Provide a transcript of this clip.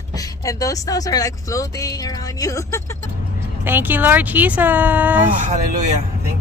And those snows are like floating around you. Thank you, Lord Jesus. Oh, hallelujah. Thank